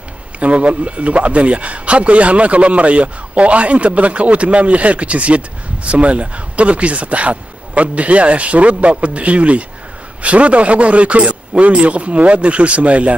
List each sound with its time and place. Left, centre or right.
0.4 s a man's voice: right